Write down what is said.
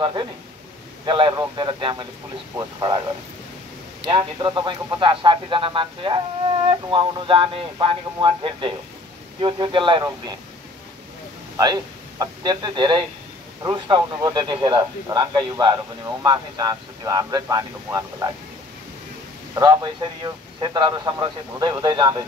गर्थ्यो नि, त्यसलाई रोकिदिएर त्यहाँ मैले पुलिस पोस्ट खडा गरेँ। त्यहाँभित्र तपाईँको 50-60 जना मान्छे नुहाउनु जाने, पानीको मुहान फेर्दै हो त्यो थियो, त्यसलाई रोकिदिएँ है। अत्यन्तै धेरै रुष्ट हुनुभयो त्यतिखेर धरानका युवाहरू पनि। म माफी चाहन्छु, त्यो हाम्रै पानीको मुहानको लागि। र अब यसरी यो क्षेत्रहरू संरक्षित हुँदै हुँदै जाँदैछ।